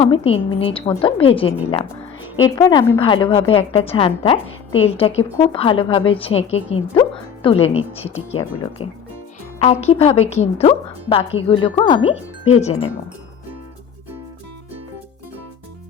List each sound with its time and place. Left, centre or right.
0.0 s a woman's voice: left
2.6 s a woman's voice: centre